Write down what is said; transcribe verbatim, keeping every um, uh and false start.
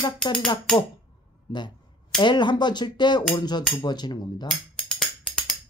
닥다리 닫고. 네. L 한 번 칠 때 오른손 두 번 치는 겁니다.